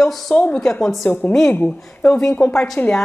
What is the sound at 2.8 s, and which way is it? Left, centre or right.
Speech, left.